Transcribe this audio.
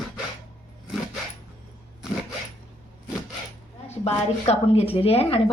अशी बारीक कापून घेतलेली आहे आणि.